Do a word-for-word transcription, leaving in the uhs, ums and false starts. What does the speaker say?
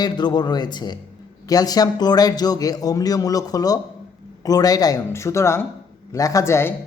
দ্রবণ রয়েছে। Calcium chloride যৌগে অম্লীয় মূলক হলো ক্লোরাইড আয়ন। সুতরাং লেখা যায়।